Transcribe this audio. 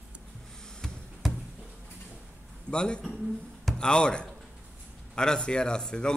¿Vale? Ahora sí, ahora hace 2.